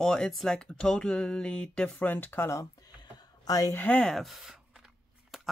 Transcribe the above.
Or it's like a totally different color. I have.